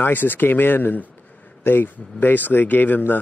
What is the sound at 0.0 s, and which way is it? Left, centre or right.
A man's voice, left.